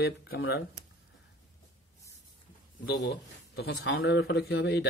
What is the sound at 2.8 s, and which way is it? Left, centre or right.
A man's voice, left.